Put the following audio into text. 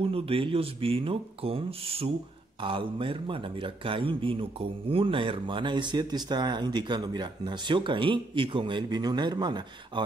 Uno de ellos vino con su alma hermana. Mira, Caín vino con una hermana. Ese te está indicando, mira, nació Caín y con él vino una hermana. Ahora,